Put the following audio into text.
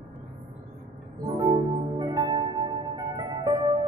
(no speech)